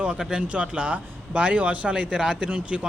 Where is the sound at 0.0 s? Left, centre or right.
Right.